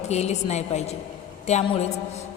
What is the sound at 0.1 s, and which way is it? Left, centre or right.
A woman's voice, left.